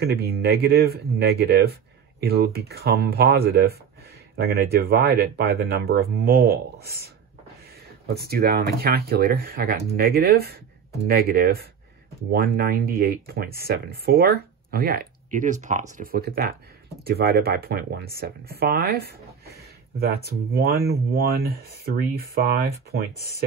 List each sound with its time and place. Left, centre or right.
0.0 s speech: right
8.1 s speech: right